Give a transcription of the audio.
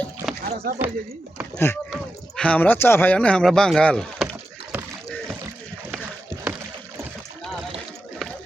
আমরা চা ভাই না, আমরা বাঙাল।